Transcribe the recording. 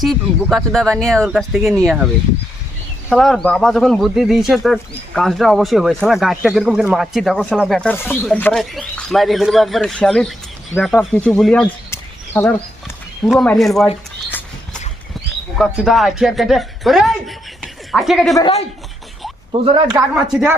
বোকাচোদা বানিয়ে ওর কাছ থেকে নিয়ে হবে। শালার বাবা যখন বুদ্ধি দিয়েছে তো কাজটা অবশ্যই হয়। শালা গাছটা কিরকম করে মারছি দেখো, শালা ব্যাটার একবারে মারিয়ে ফেলবো একবারে। শালির ব্যাটার কিছু বলি আজ শালার পুরো মারিয়ে ফেলবো আজ। বোকাচুদা আঠি আর কেটে ওরে আঠি কেটে বেরাই তোদের আজ গাছ মারছি দেখ।